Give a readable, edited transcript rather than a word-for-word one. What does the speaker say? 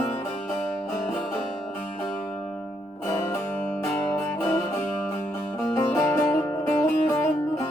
(no speech)